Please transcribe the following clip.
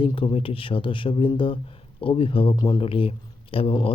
কমিটির সদস্যবৃন্দ, অভিভাবক মণ্ডলী এবং।